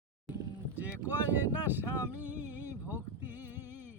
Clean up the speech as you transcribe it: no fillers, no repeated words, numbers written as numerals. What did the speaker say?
যে করে না স্বামী ভক্তি।